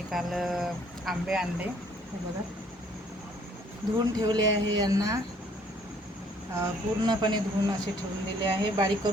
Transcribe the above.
काल आंबे आणले, हे बघा, धुवून ठेवले आहे यांना, पूर्णपणे धुवून असे ठेवून दिले आहे, बारीक.